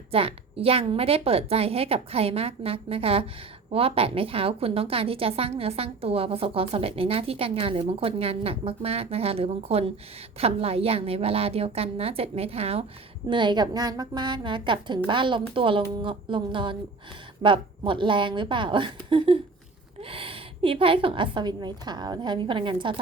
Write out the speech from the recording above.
จะยังไม่ได้เปิดใจให้กับใครมากนักนะคะเพราะว่าแปดไม้เท้าคุณต้องการที่จะสร้างเนื้อสร้างตัวประสบความสำเร็จในหน้าที่การงานหรือบางคนงานหนักมากๆนะคะ หรือบางคนทำหลายอย่างในเวลาเดียวกันนะเจ็ดไม้เท้าเหนื่อยกับงานมากๆนะกลับถึงบ้านล้มตัวลงลงนอน แบบหมดแรงหรือเปล่า มีไพ่ของอัศวินไม้เท้านะคะมีพลังงานชาว